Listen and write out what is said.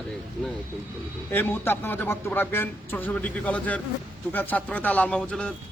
এই মুহূর্তে আপনার মাঝে বক্তব্য রাখবেন ছোট ছোট ডিগ্রি কলেজের তুকার ছাত্রনেতা লাল মাহমুদ।